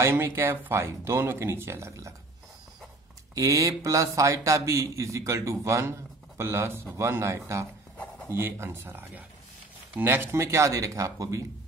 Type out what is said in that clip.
Y में क्या है 5, दोनों के नीचे अलग अलग। A plus iota B is equal to 1 plus 1 iota, ये आंसर आ गया। नेक्स्ट में क्या दे रखा है आपको भी?